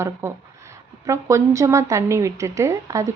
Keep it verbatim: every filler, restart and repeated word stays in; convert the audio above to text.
இருக்கும். அப்புறம் கொஞ்சமாக தண்ணி விட்டுட்டு அது.